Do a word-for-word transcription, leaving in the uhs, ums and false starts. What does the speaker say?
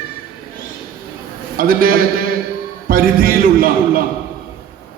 അതിന്റെ പരിധിയിലുള്ള.